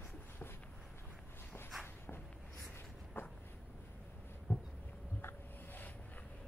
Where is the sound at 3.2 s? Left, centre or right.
Left.